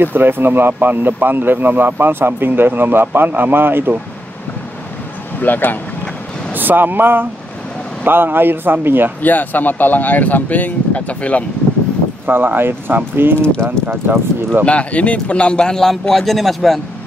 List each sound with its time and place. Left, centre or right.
0.0 s speech: right
5.4 s speech: left
6.5 s speech: right
9.2 s speech: left
12.3 s speech: right
14.6 s a man's voice: left; by 16.8 s centre